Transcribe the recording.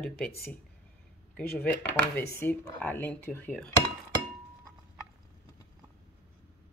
De persil que je vais renverser à l'intérieur.